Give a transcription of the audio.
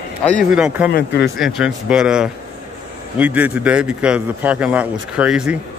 I usually don't come in through this entrance, but we did today because the parking lot was crazy.